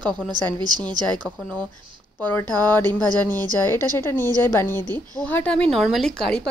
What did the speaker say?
কখনো স্যান্ডউইচ নিয়ে যাই, কখনো পরোটা ডিম ভাজা নিয়ে যাই, এটা সেটা নিয়ে যাই, বানিয়ে দিই। পোহাটা আমি নর্মালি কারি।